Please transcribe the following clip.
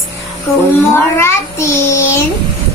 Kung muratin.